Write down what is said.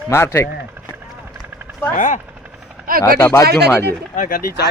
માર ઠેક. હા, તો બાજુમાં છે. ગાડી.